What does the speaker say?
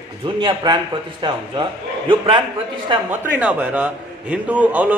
जुन यहाँ प्राण प्रतिष्ठा हुन्छ, यो प्राण प्रतिष्ठा मात्रै नभएर हिन्दू।